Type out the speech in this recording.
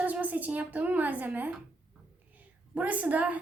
Çalışması için yaptığım malzeme. Burası da